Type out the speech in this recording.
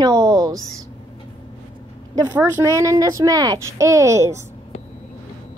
The first man in this match is